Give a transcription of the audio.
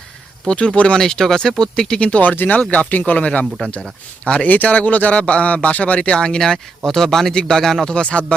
প্রচুর পরিমাণে স্টক আছে। প্রত্যেকটি কিন্তু অরিজিনাল গ্রাফটিং কলমের রামবুটান চারা। আর এই চারাগুলো যারা বাসা বাড়িতে আঙিনায় অথবা বাণিজ্যিক বাগান অথবা ছাদ।